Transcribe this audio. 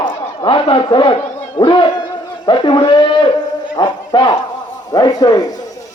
நாட்டா 7 விடு, தட்டி விடு. அப்பா, ரைட் சைடு.